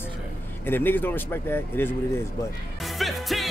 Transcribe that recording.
And if niggas don't respect that, it is what it is. But 15.